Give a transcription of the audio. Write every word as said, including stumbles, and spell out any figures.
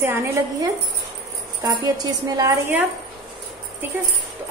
आने लगी है, काफी अच्छी स्मेल आ रही है अब, ठीक है। तो।